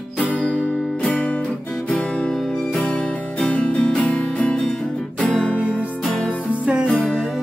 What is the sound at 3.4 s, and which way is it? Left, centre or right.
Music, left.